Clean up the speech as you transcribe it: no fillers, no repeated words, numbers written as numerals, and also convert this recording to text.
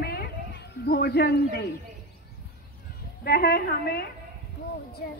भोजन दे। वह हमें भोजन।